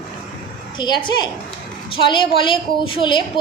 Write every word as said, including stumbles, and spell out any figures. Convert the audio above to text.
ঠিক আছে? ছলে বলে কৌশলে।